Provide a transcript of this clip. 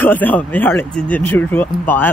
在我们院里进进出出，我们保安。